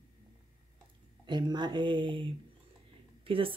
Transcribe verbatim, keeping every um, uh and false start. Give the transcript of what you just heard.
É, é, fiz essa.